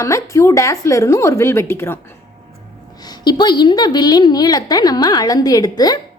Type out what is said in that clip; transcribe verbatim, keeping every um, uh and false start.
நம்ம கியூ டேஷ்ல இருந்தும் ஒரு வில் வெட்டிக்கிறோம். இப்போ இந்த வில்லின் நீளத்தை நம்ம அளந்து எடுத்து.